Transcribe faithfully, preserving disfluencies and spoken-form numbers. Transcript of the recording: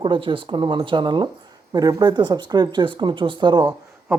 కూడా చేసుకోండి మన ఛానల్ను. మీరు ఎప్పుడైతే సబ్స్క్రైబ్ చేసుకుని చూస్తారో.